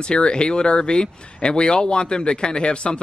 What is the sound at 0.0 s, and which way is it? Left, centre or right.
Speech, left.